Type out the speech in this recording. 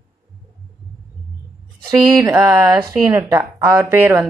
ஸ்ரீனுட்டா அவர் பேர் வந்து.